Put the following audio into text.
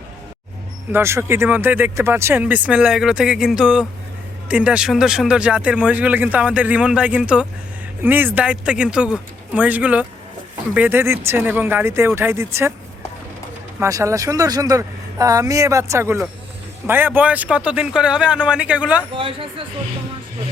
দর্শক ইতিমধ্যেই দেখতে পাচ্ছেন বিসমিল্লাহ এগুলো থেকে কিন্তু তিনটা সুন্দর সুন্দর জাতের মহিষগুলো কিন্তু আমাদের রিমন ভাই কিন্তু নিজ দায়িত্বে কিন্তু মহিষগুলো বেঁধে দিচ্ছেন এবং গাড়িতে উঠাই দিচ্ছেন। মাশাআল্লাহ, সুন্দর সুন্দর মেয়ে বাচ্চাগুলো। ভাইয়া বয়স কতদিন করে হবে আনুমানিক এগুলো? বয়স আছে 14 মাস করে।